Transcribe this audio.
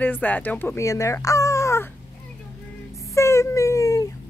Is that? Don't put me in there. Ah! Save me!